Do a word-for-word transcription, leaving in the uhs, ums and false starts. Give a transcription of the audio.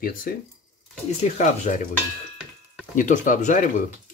Специи и слегка обжариваю их. Не то что обжариваю,